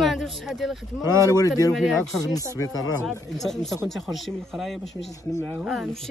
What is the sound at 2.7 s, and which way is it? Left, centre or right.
Speech, left.